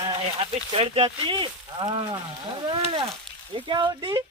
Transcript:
यहाँ पे चढ़ जाती। हाँ, चढ़। ये क्या होती?